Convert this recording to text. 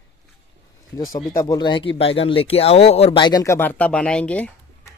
जो सबिता बोल रहे हैं कि बैगन लेके आओ और बैगन का भरता बनाएंगे।